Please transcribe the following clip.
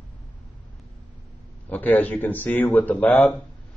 Okay, as you can see with the lab,